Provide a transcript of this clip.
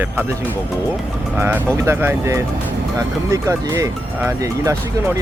받으신 거고, 거기다가 이제 금리까지 이제 인하 시그널이.